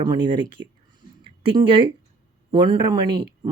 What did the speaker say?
மணி வரைக்கும். திங்கள் 1:30 மணி.